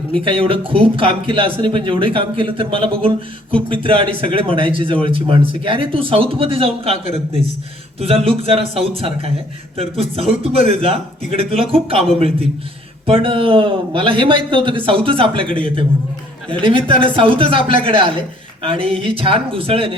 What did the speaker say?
मी काय एवढं खूप काम केलं असं नाही, पण जेवढे काम केलं तर मला बघून खूप मित्र आणि सगळे म्हणायचे, जवळची माणसं, की अरे, तू साऊथमध्ये जाऊन का करत नाहीस? तुझा लुक जरा साऊथ सारखा आहे, तर तू साऊथमध्ये जा, तिकडे तुला खूप कामं मिळतील. पण मला हे माहित नव्हतं की साऊथच आपल्याकडे येते म्हणून. या निमित्तानं साऊथच आपल्याकडे आले आणि ही छान घुसळ आहे.